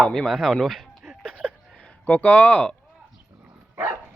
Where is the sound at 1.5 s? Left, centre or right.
Centre.